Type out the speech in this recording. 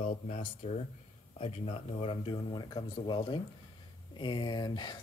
Weldmaster. I do not know what I'm doing when it comes to welding. And